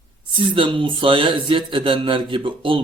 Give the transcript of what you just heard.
Siz de Musa'ya eziyet edenler gibi olmayın.